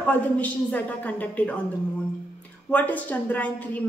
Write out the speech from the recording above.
All the missions that are conducted on the moon. What is Chandrayan 3